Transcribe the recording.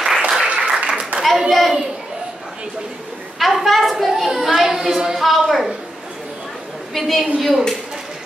And then, a fast will ignite His power within you.